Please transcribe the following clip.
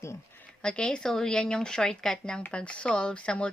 Okay, so yan yung shortcut ng pag-solve sa